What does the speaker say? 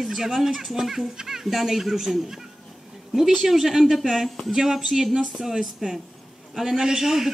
Jest działalność członków danej drużyny. Mówi się, że MDP działa przy jednostce OSP, ale należałoby